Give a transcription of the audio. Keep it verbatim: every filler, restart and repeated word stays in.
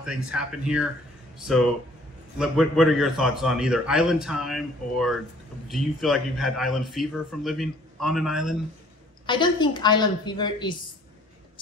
Things happen here. So what, what are your thoughts on either island time, or do you feel like you've had island fever from living on an island? I don't think island fever is.